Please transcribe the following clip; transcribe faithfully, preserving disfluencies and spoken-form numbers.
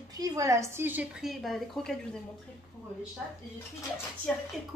Et puis voilà, si j'ai pris bah, les croquettes, je vous ai montré pour les chats, et j'ai pris des petits haricots.